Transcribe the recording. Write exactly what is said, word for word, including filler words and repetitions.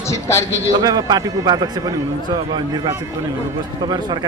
तपाईँ अब पार्टीको उपाध्यक्ष पनि हुनुहुन्छ, अब निर्वाचित पनि हुनुभयो, तपाईँहरू सरकार।